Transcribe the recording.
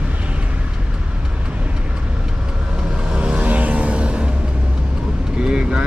Oke guys.